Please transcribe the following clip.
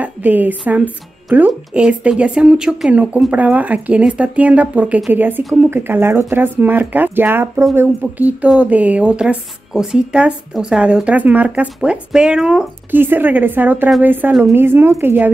De Sam's Club. Ya hacía mucho que no compraba aquí en esta tienda porque quería así como que calar otras marcas. Ya probé un poquito de otras cositas, o sea, de otras marcas pues, pero quise regresar otra vez a lo mismo que ya